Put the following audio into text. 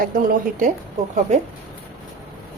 একদম লো হিটে কুক হবে।